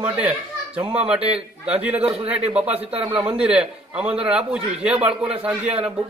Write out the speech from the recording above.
માટે જમવા માટે ગાંધીનગર સોસાયટી બાપા સીતારામના મંદિરે આમંત્રણ આપું છું. જે બાળકોને સાંજે અને બપોરે.